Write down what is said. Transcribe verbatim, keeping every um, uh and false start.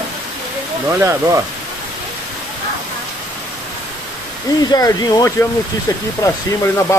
Dá uma olhada, ó. Em Jardim ontem tivemos notícia aqui pra cima, ali na Barra.